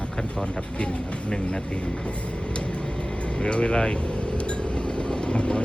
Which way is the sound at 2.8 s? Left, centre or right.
Left.